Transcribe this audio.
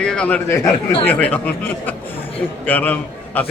നന്നായിട്ട് ചെയ്യാറുണ്ട്, എനിക്കറിയാം. കാരണം.